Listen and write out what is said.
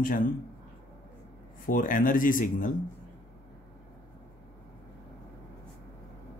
For energy signal.